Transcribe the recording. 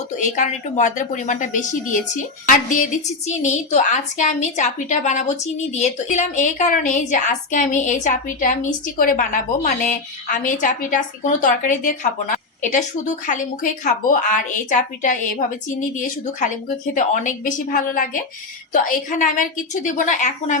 তো এই কারণে একটু ময়দার পরিমাণটা বেশি দিয়েছি। আর দিয়ে দিচ্ছি চিনি। তো আজকে আমি চাপড়িটা বানাবো চিনি দিয়ে। তো দিলাম এই কারণেই যে আজকে আমি এই চাপড়িটা মিষ্টি করে বানাবো, মানে আমি এই চাপড়িটা আজকে কোনো তরকারি দিয়ে খাবো না, এটা শুধু খালি মুখেই খাবো। আর এই চাপড়িটা এইভাবে চিনি দিয়ে শুধু খালি মুখে খেতে অনেক বেশি ভালো লাগে। তো এখানে আমি আর কিচ্ছু দেবো না। এখন।